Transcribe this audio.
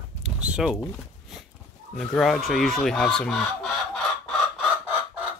So, in the garage I usually have some